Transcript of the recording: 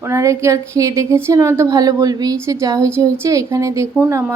ওনারা কি আর খেয়ে দেখেছেন? ওনারা তো ভালো বলবেই, সে যা হয়েছে হয়েছে। এখানে দেখুন আমার।